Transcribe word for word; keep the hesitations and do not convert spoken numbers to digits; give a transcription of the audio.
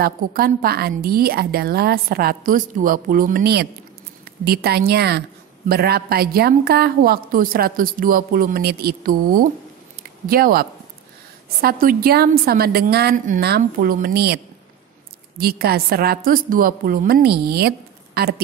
Dilakukan Pak Andi adalah seratus dua puluh menit. Ditanya, berapa jamkah waktu seratus dua puluh menit itu? Jawab, satu jam sama dengan enam puluh menit. Jika seratus dua puluh menit, artinya